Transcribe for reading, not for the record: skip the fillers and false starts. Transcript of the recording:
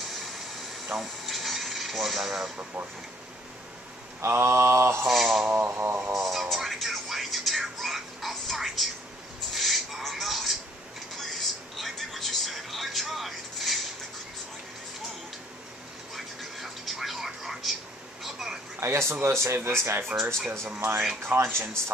Don't blow that out of proportion. Oh. Stop trying to get away. You can't run. I'll find you. I'm not. Please, I did what you said. I tried. I couldn't find any food. Well, you're gonna have to try harder, aren't you? How about I bring I guess we'll go save this guy first because of my conscience.